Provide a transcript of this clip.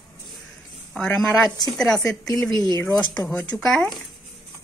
और हमारा अच्छी तरह से तिल भी रोस्ट हो चुका है।